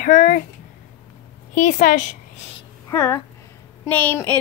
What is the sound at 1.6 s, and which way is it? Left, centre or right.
Speech, left.